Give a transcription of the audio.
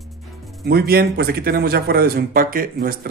Muy bien, pues aquí tenemos ya fuera de su empaque nuestra